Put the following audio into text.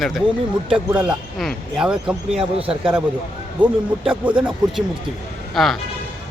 ಭೂಮಿ ಮುಟ್ಟಕ್ಕೆ ಬಿಡಲ್ಲ. ಯಾವ ಕಂಪ್ನಿ ಆಗ್ಬೋದು, ಸರ್ಕಾರ ಆಗ್ಬೋದು, ಭೂಮಿ ಮುಟ್ಟಕ್ಕೆ ಹೋದ್ರೆ ನಾವು ಕುರ್ಚಿ ಮುಟ್ತೀವಿ.